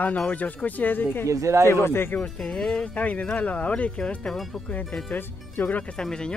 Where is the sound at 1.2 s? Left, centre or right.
Right.